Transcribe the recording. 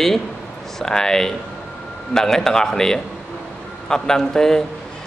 ស្អែកដឹងទេទាំងអស់គ្នា? អត់ដឹងទេ។